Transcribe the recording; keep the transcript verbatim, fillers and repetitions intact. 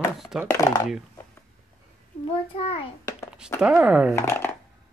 Star kaiju. What time? Star.